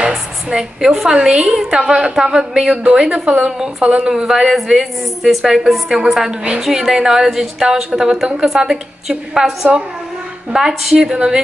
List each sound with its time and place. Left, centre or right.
0.1 s a sound: centre
1.0 s a woman's voice: centre
4.1 s a woman's voice: centre